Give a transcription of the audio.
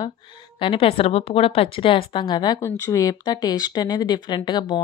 కానీ పెసరపప్పు కూడా పచ్చిది వేస్తాం కదా, కొంచెం వేపితే టేస్ట్ అనేది డిఫరెంట్గా బాగుంటుంది.